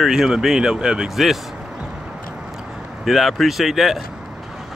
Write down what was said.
Human being that ever exists. Did I appreciate that?